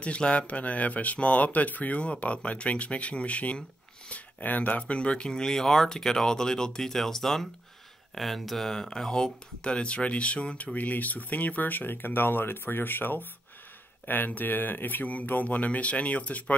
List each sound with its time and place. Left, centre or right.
0.0 s speech: left